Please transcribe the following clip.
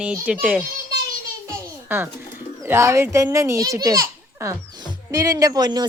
നീറ്റിട്ട്, ആ രാവിലെ തന്നെ നീച്ചിട്ട്, ആ ഇതിലെന്റെ പൊന്നു.